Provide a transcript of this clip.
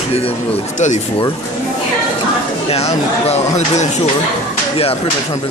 Didn't really study for. Yeah, I'm about 100% sure. Yeah, pretty much 100%